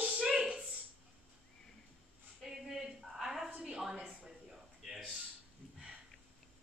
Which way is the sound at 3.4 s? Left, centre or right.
Right.